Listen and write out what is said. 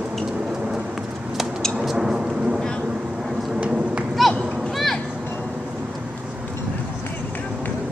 Go! Come on!